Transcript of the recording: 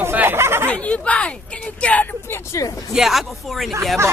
Can you buy? Can you get out the picture? Yeah, I got 4 in it, yeah, but.